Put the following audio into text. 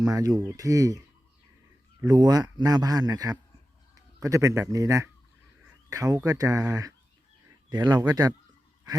มาอยู่ที่ รั้วหน้าบ้านนะครับ ก็จะเป็นแบบนี้นะ เขาก็จะ เดี๋ยวเราก็จะ